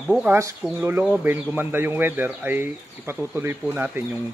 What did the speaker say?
Bukas, kung loloobin, gumanda yung weather, ay ipatutuloy po natin yung